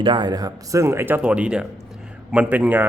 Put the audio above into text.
ได้นะครับ ซึ่งไอ้เจ้าตัวนี้เนี่ย มันเป็นงาน